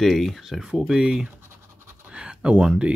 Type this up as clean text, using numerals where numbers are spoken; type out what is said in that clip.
So 4B, a 1D.